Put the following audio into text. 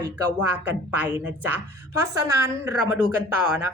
ก็ว่ากันไปนะจ๊ะ เพราะฉะนั้นเรามาดูกันต่อนะ